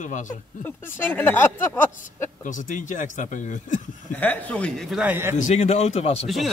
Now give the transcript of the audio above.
Autowasser. De zingende autowasser. Kost een tientje extra per uur. Hè? Sorry, ik versta je echt De zingende autowasser. De zingende.